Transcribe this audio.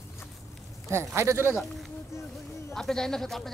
হ্যাঁ, হাইটা চলে যান। আপনি যাই না সাথে, আপনি।